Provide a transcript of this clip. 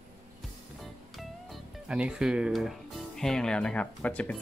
อันนี้คือแห้งแล้วนะครับ ก็จะเป็น